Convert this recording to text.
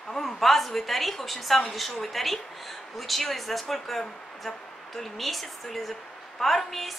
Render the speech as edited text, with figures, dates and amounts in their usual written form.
По-моему, базовый тариф, в общем, самый дешевый тариф получилось за сколько, за то ли месяц, то ли за пару месяцев.